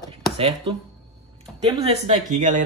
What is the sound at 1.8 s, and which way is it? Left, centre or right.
Speech, right.